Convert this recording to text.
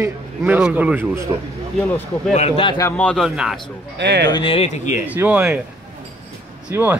Meno quello giusto. Io l'ho scoperto. Guardate a modo il naso, indovinerete chi è. Simone. Simone.